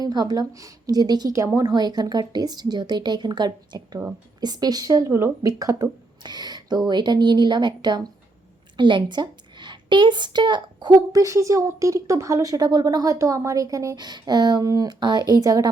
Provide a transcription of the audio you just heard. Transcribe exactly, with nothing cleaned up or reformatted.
আমি ভাবলাম যে দেখি কেমন হয় এখানকার টেস্ট, যেহেতু এটা এখানকার একটা স্পেশাল হলো বিখ্যাত। তো এটা নিয়ে নিলাম একটা ল্যাংচা। টেস্ট খুব বেশি যে অতিরিক্ত ভালো সেটা বলবো না, হয়তো আমার এখানে এই জায়গাটা।